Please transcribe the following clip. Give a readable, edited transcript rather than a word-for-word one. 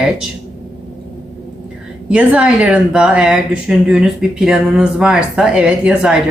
Yaz aylarında eğer düşündüğünüz bir planınız varsa, evet, yaz aylarında.